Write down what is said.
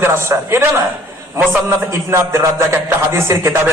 আশ্বাস, এটা না। মুসান্নাফ ইবনে আব্দুর রাজ্জাক একটা হাদিসের কিতাবে।